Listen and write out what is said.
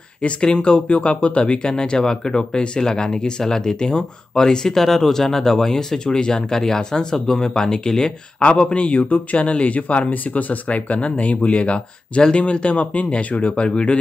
इस क्रीम का उपयोग आपको तभी करना है जब आपके डॉक्टर इसे लगाने की सलाह देते हो। और इसी तरह रोजाना दवाइयों से जुड़ी जानकारी आसान शब्दों में पाने के लिए आप अपने YouTube channel AG pharmacy को सब्सक्राइब करना नहीं भूलिएगा। जल्दी मिलते हैं हम अपनी नेक्स्ट वीडियो पर। वीडियो।